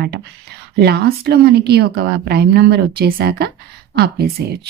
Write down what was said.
లాస్ట్లో మనకి ఒక ప్రైమ్ నెంబర్ వచ్చేసాక ఆపేసేయచ్చు.